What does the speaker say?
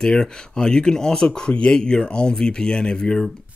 there. You can also create your own VPN if you're